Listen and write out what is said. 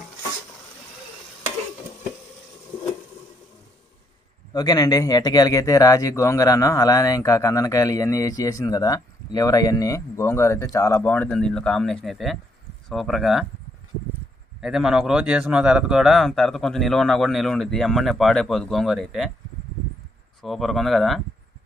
ఓకేనండి, ఎట్టకేలకైతే రాజీ గోంగూరను అలానే ఇంకా కందనకాయలు ఇవన్నీ వేసి చేసింది కదా, లివర్ అవన్నీ. గోంగూర అయితే చాలా బాగుంటుంది దీంట్లో కాంబినేషన్ అయితే సూపర్గా. అయితే మనం ఒక రోజు చేసుకున్న తర్వాత కూడా తర్వాత కొంచెం నిలువ ఉన్నా కూడా నిలువ ఉండిద్ది, ఎమ్మనే పాడైపోదు గోంగూర అయితే. సూపర్గా ఉంది కదా.